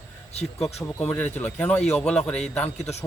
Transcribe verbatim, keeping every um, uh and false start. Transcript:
শিক্ষক সব কমিটি ছিল, কেন এই অবহেলা করে এই দানকৃত?